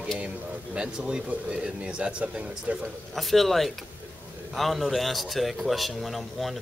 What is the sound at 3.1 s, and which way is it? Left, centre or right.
A man's voice, centre.